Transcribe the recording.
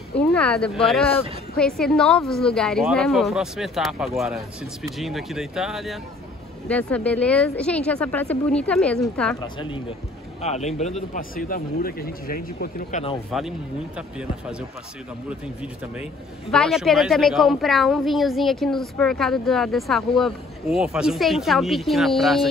E nada, bora conhecer novos lugares, né, amor? Bora pra próxima etapa agora, se despedindo aqui da Itália. Dessa beleza. Gente, essa praça é bonita mesmo, tá? A praça é linda. Ah, lembrando do Passeio da Mura, que a gente já indicou aqui no canal. Vale muito a pena fazer o Passeio da Mura, tem vídeo também. Vale a pena também comprar um vinhozinho aqui no supermercado dessa rua. Ou fazer e sentar um piquenique na praça.